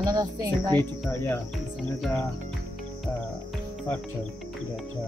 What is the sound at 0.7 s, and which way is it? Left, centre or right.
Speech, centre.